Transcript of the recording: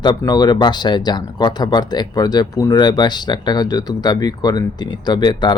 প্রতাপনগরের বাসায় যান। কথাবার্তা এক পর্যায়ে পুনরায় ২২ লাখ টাকা যৌতুক দাবি করেন তিনি। তবে তার